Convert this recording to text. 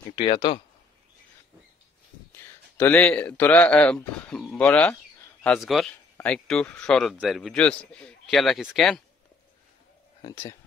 একটু ইয়া তো। তইলে তোরা বরা হাজ গর, আঁই একটু শঅরত যাইর, বুইজ্জস? খেয়াল রাখিস কেন? আচ্ছা।